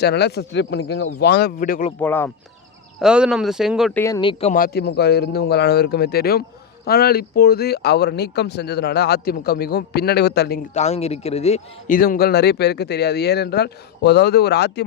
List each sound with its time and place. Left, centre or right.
0.0 s a man's voice: left
2.0 s speech: centre
3.0 s speech: centre
4.0 s speech: centre
4.5 s a man's voice: left
10.8 s a man's voice: left